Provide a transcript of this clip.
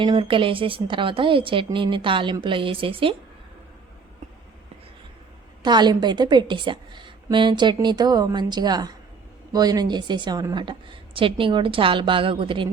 ఎండుమిరపకాయలు వేసేసిన తర్వాత ఈ చట్నీని తాలింపులో వేసేసి తాలింపు అయితే పెట్టేసా. మేము చట్నీతో మంచిగా భోజనం చేసేసాం అనమాట. చట్నీ కూడా చాలా బాగా కుదిరింది.